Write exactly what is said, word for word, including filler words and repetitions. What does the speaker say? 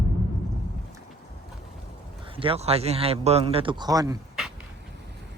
เดี๋ยวข่อยสิให้เบิ่งเด้อทุกคน